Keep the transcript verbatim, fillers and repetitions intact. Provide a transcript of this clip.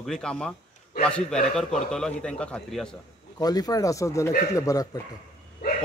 सगळीं कामां तो आशीष वेरेकर करतलो ही तांकां खात्री आसा. क्वॉलिफायड आसत जाल्यार कितले बऱ्याक पडटा?